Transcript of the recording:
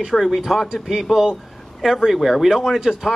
We talk to people everywhere. We don't want to just talk.